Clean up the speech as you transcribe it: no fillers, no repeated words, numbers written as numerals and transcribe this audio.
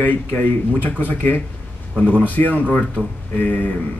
Que hay muchas cosas que cuando conocí a don Roberto,